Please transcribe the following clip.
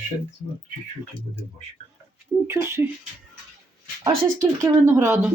Ще, ну, чуть-чуть і буде бочка. Нічого собі. А ще скільки винограду?